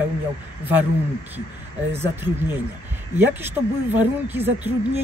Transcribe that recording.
Spełniał warunki zatrudnienia. I jakież to były warunki zatrudnienia?